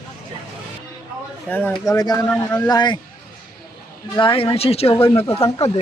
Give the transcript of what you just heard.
Kaya talaga namang ang lahi. Lahi ng sisiyo ko'y matatangkad eh.